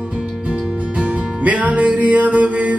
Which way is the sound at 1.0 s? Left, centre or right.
Right.